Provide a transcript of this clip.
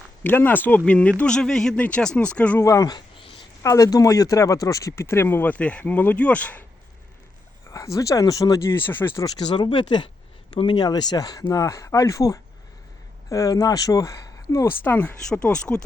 Для нас обмін не дуже вигідний, чесно скажу вам. Але думаю, треба трошки підтримувати молодіж. Звичайно, що надіюся щось трошки заробити. Помінялися на Альфу нашу. Ну, стан, що того скутера.